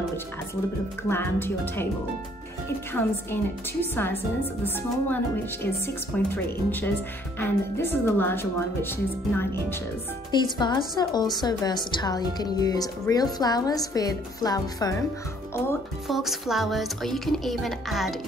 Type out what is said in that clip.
Which adds a little bit of glam to your table. It comes in two sizes, the small one, which is 6.3 inches, and this is the larger one, which is 9 inches. These vases are also versatile. You can use real flowers with flower foam or faux flowers, or you can even add